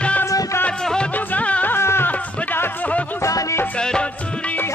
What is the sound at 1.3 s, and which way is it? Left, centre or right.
Music, left.